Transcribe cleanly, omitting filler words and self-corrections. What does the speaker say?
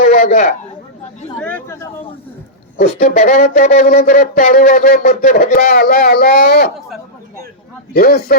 वागा. कुस्ती बघा ना, त्या बाजूला जरा टाळी वाजवा. मध्यभागीला आला आला हे.